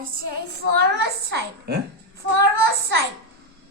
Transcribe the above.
Forward side. Eh? Forward side.